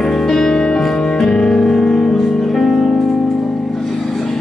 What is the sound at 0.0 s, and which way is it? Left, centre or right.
Music, centre.